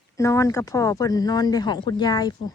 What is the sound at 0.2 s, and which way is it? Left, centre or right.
Speech, centre.